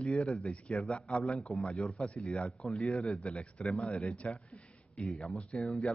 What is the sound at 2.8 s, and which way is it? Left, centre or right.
A man's voice, centre.